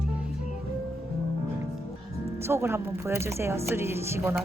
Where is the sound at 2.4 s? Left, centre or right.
Centre.